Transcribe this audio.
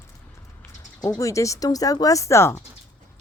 오구 이제 시똥 싸고 왔어.